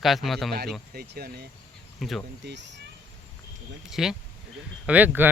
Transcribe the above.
વિકાસમાં તમે જુઓ. થઈ છે અને જો 29 છે. હવે.